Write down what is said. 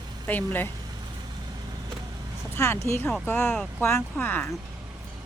เต็มเลย สถานที่เขาก็กว้างขวาง